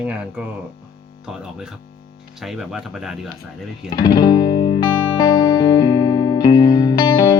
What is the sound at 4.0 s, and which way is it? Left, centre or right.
Music, centre.